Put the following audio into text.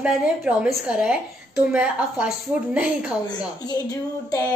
मैंने प्रॉमिस करा है तो मैं अब फास्ट फूड नहीं खाऊंगा। ये झूठ है।